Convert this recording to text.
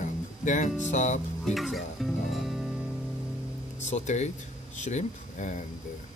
Then serve with sauteed shrimp and